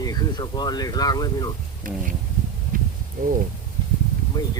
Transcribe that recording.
นี่คือเฉพาะเลขล่างนะพี่น้อง อืม โอ้ ไม่